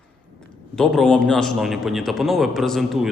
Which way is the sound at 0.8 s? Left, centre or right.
Centre.